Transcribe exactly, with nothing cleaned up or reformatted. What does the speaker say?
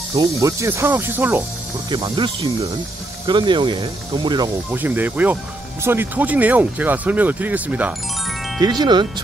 더욱 멋진 상업시설로 그렇게 만들 수 있는 그런 내용의 건물이라고 보시면 되고요. 우선 이 토지 내용 제가 설명을 드리겠습니다. 대지는